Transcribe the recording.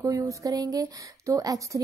को यूज़ करेंगे तो H3।